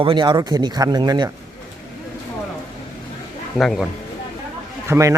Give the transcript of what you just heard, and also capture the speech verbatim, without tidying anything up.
ไปนี่เอารถเข็นอีกคันหนึ่งนะเนี่ย นั่งก่อน ทำไม